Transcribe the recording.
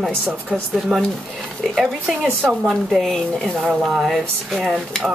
Myself, because everything is so mundane in our lives, and